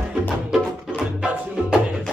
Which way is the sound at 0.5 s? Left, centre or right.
Centre.